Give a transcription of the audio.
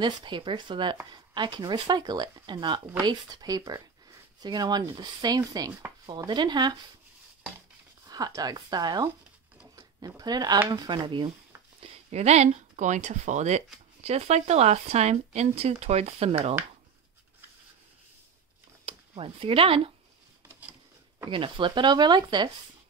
This paper so that I can recycle it and not waste paper. So you're going to want to do the same thing. Fold it in half, hot dog style, and put it out in front of you. You're then going to fold it just like the last time into towards the middle. Once you're done, you're going to flip it over like this.